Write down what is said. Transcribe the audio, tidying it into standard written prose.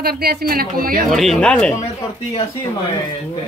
Tortilla así me las como yo. Originales. Comer tortilla así, no.